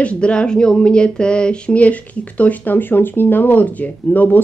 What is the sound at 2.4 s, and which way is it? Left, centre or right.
Speech, left.